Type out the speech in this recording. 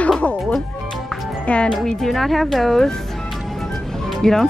No. And we do not have those. You don't